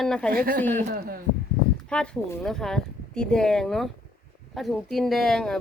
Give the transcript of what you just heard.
นะคะ FC ผ้าถุงนะคะ ตีนแดงเนาะ ผ้าถุงตีนแดงอ่ะ